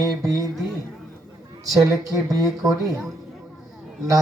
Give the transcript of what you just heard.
বিয়ে দিই, ছেলেকে বিয়ে করি না।